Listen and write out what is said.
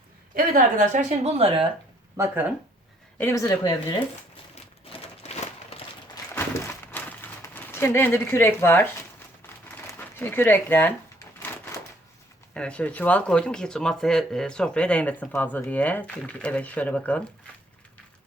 Evet arkadaşlar, şimdi bunları bakın elimize de koyabiliriz. Şimdi elimde bir kürek var. Şimdi kürekle, evet, şöyle çuval koydum ki masaya, sofraya değmesin fazla diye. Çünkü evet şöyle bakın.